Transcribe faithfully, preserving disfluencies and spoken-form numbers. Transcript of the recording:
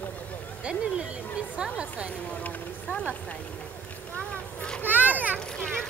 Dani lili sala saini morong sala saini. Sala.